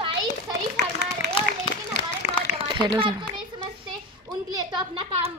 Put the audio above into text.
भाई सही फरमा रहे हो, लेकिन हमारे नौजवान इस बात को नहीं समझते, उनके लिए तो अपना काम।